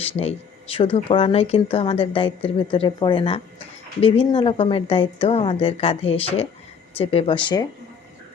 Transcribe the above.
নেই। শুধু পড়ানোই কিন্তু আমাদের দায়িত্বের ভিতরে পড়ে না, বিভিন্ন রকমের দায়িত্ব আমাদের কাঁধে এসে চেপে বসে।